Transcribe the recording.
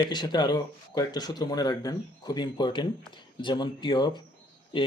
একই সাথে আরও কয়েকটা সূত্র মনে রাখবেন, খুবই ইম্পর্টেন্ট, যেমন P of A.